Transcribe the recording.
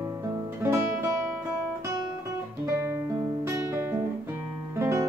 (no speech)